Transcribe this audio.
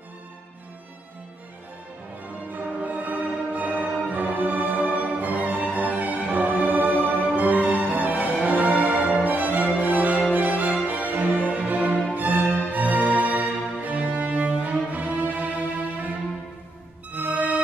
(no speech)